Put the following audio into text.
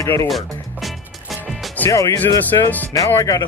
Go to work. See how easy this is? Now I got to